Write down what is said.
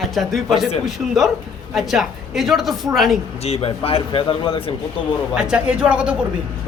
আচ্ছা, দুই পাশে খুবই সুন্দর। আচ্ছা, এই জোড়া তো ফুল রানিং। জি ভাই, পায়ের ফেদার গুলো দেখছেন কত বড় ভাই। আচ্ছা, এই জোড়া কত পড়বে?